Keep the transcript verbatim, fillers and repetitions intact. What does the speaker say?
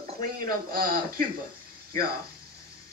Queen of uh, Cuba, y'all.